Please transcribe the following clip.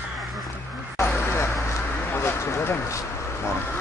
Ова ќе гледаме.